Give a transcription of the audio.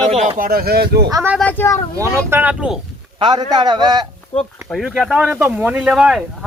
ના પાડે છે જો. અમાર બાજુ વાળું. મોનોકતાણ આટલું. હારું તાર હવે. કોક ભયું કહેતા હોય ને તો મોની લેવાય.